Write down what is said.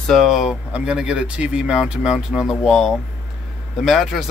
So I'm going to get a TV mount and mount it on the wall. The mattress